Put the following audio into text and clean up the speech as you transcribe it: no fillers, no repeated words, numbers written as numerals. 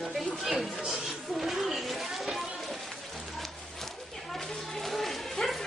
Thank you. Jeez Louise.